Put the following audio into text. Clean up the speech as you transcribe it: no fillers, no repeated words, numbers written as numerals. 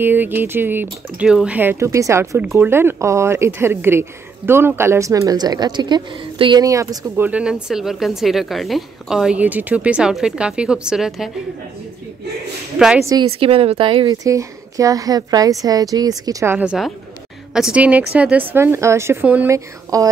ये जी जो है to piece outfit golden और इधर ग्रे, दोनों कलर्स में मिल जाएगा, ठीक है। तो ये नहीं आप इसको golden and silver consider कर लें। और ये जी to piece outfit काफ़ी खूबसूरत है। प्राइस जी इसकी मैंने बताई हुई थी, क्या है प्राइस है जी इसकी 4000। अच्छा जी, नेक्स्ट है this one chiffon में, और।